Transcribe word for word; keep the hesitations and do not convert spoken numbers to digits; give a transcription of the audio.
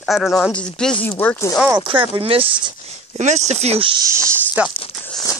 I don't know, I'm just busy working. Oh crap, we missed, we missed a few stuff.